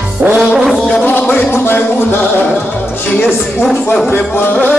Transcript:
Of, că mamă-i numai una și e scumpă pe pământ.